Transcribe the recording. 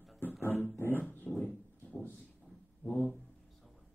Tekan teh suwe. Usiku. Oh.